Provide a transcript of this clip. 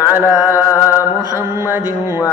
على محمد.